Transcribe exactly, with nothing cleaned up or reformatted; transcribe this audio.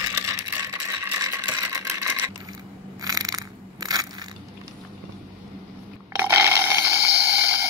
(no speech)